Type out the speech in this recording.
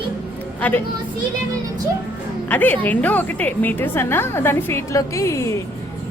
అదే. Sea level నుంచి. అదే, రెండో ఒకటే. మీటర్స్ అన్నా దాని ఫీట్లోకి.